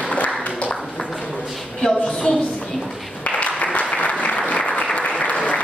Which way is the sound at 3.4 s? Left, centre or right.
Left.